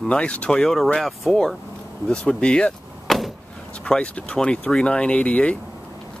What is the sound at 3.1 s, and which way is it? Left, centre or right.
Vehicle, centre.